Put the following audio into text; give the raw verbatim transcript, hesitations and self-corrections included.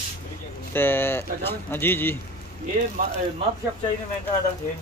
ते जी जी। ये माप शप चाहिए मैं।